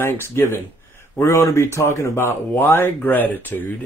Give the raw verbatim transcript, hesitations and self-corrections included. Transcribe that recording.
Thanksgiving. We're going to be talking about why gratitude.